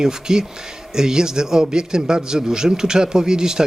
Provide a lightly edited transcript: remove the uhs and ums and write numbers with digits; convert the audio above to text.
Jest obiektem bardzo dużym. Tu trzeba powiedzieć tak,